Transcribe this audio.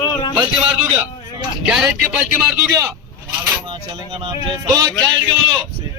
पलटी मार दूं क्या? क्या रेट के पलटी मार दूं क्या? चलेगा ना आप? तो क्या रेट के बोलो?